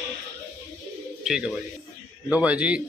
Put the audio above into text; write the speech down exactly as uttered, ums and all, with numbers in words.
ठीक है भाई। लो भाई जी।